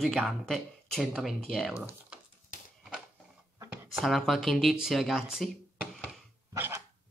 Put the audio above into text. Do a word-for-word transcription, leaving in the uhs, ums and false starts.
Gigante, centoventi euro. Sarà qualche indizio, ragazzi?